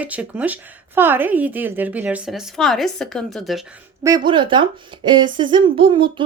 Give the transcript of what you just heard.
Çıkmış. Fare iyi değildir bilirsiniz. Fare sıkıntıdır. Ve burada sizin bu mutlu